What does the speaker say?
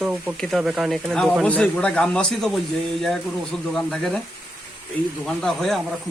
তো উপকৃত হবে, কারণ এখানে দোকান হ্যাঁ, অবশ্যই গোটা গ্রামবাসী তো বলছে এই জায়গায় কোনো ওষুধ দোকান থাকে না, এই দোকানটা হয়ে আমরা খুব।